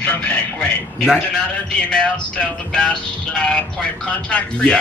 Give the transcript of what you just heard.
Okay, great. Is Donato's email still the best point of contact for you?